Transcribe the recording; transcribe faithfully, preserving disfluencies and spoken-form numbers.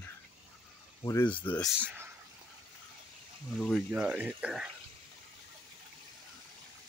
What is this? What do we got here?